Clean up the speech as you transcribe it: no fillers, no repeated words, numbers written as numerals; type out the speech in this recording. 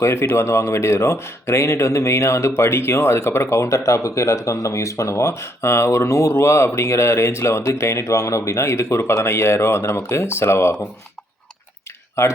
Square feet வந்து வாங்க வேண்டியது வரும். கிரைனைட் வந்து மெயினாக வந்து படிக்கும், அதுக்கப்புறம் கவுண்டர் டாப்புக்கு எல்லாத்துக்கும் வந்து நம்ம யூஸ் பண்ணுவோம். ஒரு 100 ரூபா அப்படிங்கிற ரேஞ்சில் வந்து கிரைனைட் வாங்கணும் அப்படின்னா இதுக்கு ஒரு 15,000 ரூபா வந்து நமக்கு செலவாகும்.